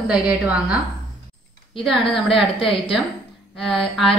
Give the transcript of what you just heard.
ധൈര്യമായിട്ട് വാങ്ങാം. ഇതാണ് നമ്മുടെ അടുത്ത ഐറ്റം.